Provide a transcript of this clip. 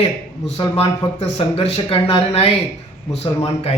मुसलमान फक्त संघर्ष करणारे नाहीत, मुसलमान काय.